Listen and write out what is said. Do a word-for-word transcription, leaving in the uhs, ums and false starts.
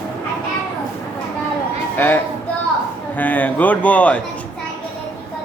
হ্যাঁ, good boy.